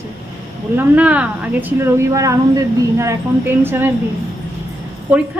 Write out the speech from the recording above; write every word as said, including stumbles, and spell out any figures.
বললাম না, আগে ছিল রবিবার আনন্দের দিন, আর এখন টেনশনের দিন। পরীক্ষা।